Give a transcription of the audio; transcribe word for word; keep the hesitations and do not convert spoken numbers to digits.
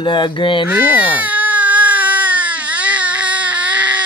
Love Granny, huh?